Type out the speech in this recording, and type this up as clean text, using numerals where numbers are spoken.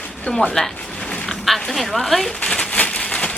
คือหมดแหละ อาจจะเห็นว่า เอ้ย